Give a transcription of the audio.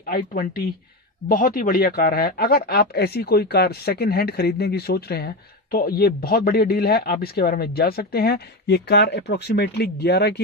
i20 बहुत ही बढ़िया car है। अगर आप ऐसी कोई car second hand खरीदने की सोच रहे हैं तो ये बहुत बढ़िया डील है, आप इसके बारे में जान सकते हैं। ये कार अप्रोक्सीमेटली 11 की।